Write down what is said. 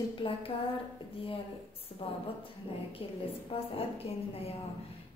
البلاكار ديال الصبابط هنايا كاين l'espace، عاد كاين هنايا.